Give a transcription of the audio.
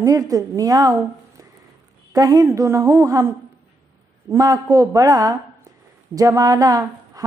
नृत नियाऊ। कहिन दुनहु हम को बड़ा जमाना।